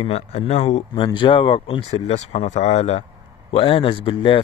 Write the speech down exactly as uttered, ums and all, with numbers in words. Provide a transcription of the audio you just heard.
أنه من جاور أنس الله سبحانه وتعالى وآنس بالله.